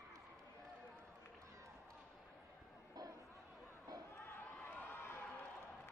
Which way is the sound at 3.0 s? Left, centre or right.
Right.